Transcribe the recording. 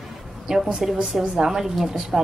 Eu aconselho você a usar uma liguinha transparente.